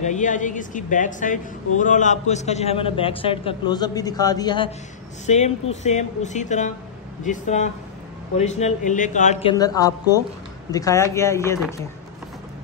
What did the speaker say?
ये आ जाएगी इसकी back side. Overall आपको इसका जो है मैंने बैक साइड का क्लोजअप भी दिखा दिया है, same to same उसी तरह जिस तरह ओरिजिनल इनले कार्ड के अंदर आपको दिखाया गया है। ये देखें।